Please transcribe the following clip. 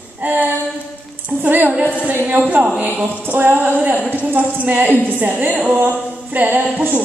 For å gjøre det så trenger vi å planlegge godt, og jeg har allerede vært i kontakt med utesteder og flere personer.